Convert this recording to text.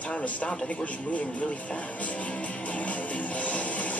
Time has stopped. I think we're just moving really fast.